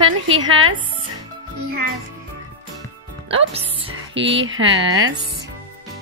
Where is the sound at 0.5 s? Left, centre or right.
Right.